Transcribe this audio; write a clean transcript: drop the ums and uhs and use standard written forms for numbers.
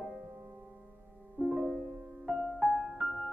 (no speech)